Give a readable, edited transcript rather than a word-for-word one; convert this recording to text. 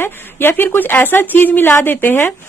या फिर कुछ ऐसा चीज मिला देते हैं।